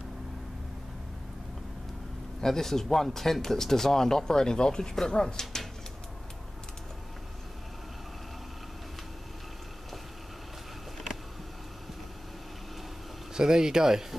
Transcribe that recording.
Now this is 1/10 its designed operating voltage, but it runs. So there you go.